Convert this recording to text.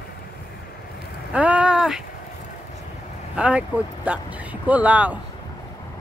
Ai, ai, coitado. Ficou lá, ó.